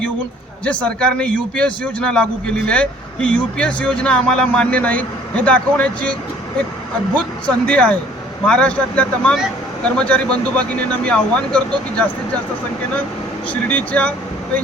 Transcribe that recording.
घेऊन जे सरकारने UPS योजना लागू केलेली आहे, ही UPS योजना आम्हाला मान्य नाही हे दाखवण्याची एक अद्भुत संधी आहे. महाराष्ट्रातल्या तमाम कर्मचारी बंधू भगिनींना मी आव्हान करतो की जास्तीत जास्त संख्येनं शिर्डीच्या.